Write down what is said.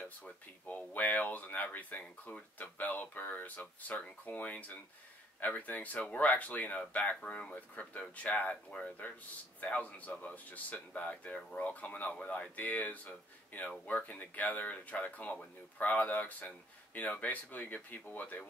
With people, whales and everything, include developers of certain coins and everything. So we're actually in a back room with CryptoChat where there's thousands of us just sitting back there. We're all coming up with ideas of, you know, working together to try to come up with new products and, you know, basically give people what they